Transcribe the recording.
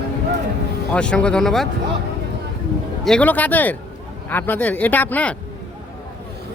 অসংখ্য ধন্যবাদ। এগুলো কাদের? আপনাদের? এটা আপনার?